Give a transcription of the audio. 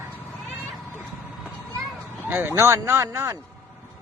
เออ นอน นอน นอน